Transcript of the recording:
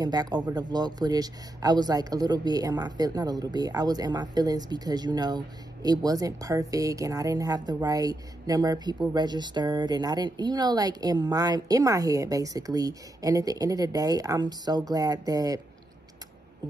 Back over the vlog footage, I was like a little bit in my feel, not a little bit, I was in my feelings because, you know, it wasn't perfect and I didn't have the right number of people registered and I didn't, you know, like in my head basically. And at the end of the day, I'm so glad that